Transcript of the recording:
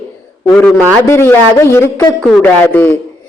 ஒரு மாதிரியாக இருக்கக்கூடாது.